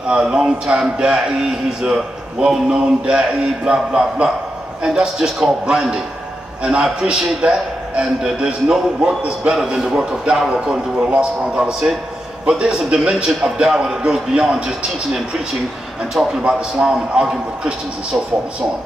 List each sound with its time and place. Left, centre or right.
0.1 s a man's voice: centre
2.5 s a man's voice: centre
16.4 s a man's voice: centre